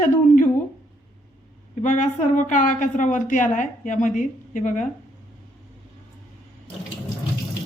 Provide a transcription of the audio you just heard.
धुवून घेऊ. हे बघा, सर्व काळा कचरा वरती आलाय यामध्ये. हे बघा.